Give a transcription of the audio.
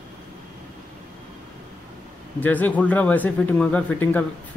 जैसे खुल रहा है वैसे फिटिंग होगा। फिटिंग का।